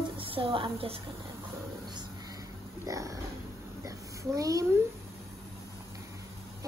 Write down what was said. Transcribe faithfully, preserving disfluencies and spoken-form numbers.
So I'm just gonna close the, the flame.